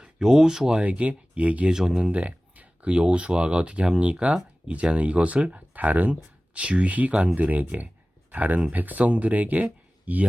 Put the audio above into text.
여호수아에게 얘기해 줬는데 그 여호수아가 어떻게 합니까? 이제는 이것을 다른 지휘관들에게, 다른 백성들에게.